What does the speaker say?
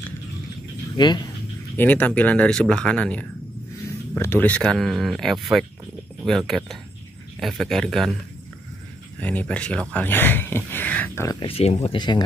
Oke, ini tampilan dari sebelah kanan ya, bertuliskan efek Wildcat, efek airgun. Nah, ini versi lokalnya. Kalau versi importnya saya nggak.